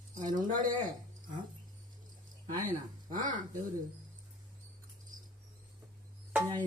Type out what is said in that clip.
ఆయన ఉండాడే. ఆయన ఎవరు?